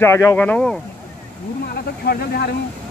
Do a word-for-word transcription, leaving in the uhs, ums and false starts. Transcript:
आ गया होगा ना वो। माला तो खड़ ध्यान।